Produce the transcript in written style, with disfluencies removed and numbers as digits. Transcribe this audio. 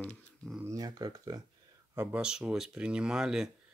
У меня как-то обошлось. Принимали.